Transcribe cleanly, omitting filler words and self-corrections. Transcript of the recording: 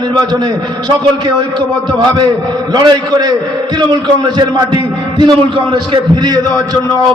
নির্বাচনে সকলকে ঐক্যবদ্ধভাবে লড়াই করে তৃণমূল কংগ্রেসের মাটি তৃণমূল কংগ্রেসকে ফিরিয়ে দেওয়ার জন্য।